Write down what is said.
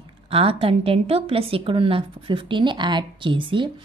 ఆ content plus ఇక్కడున్న 50ని add చేసి.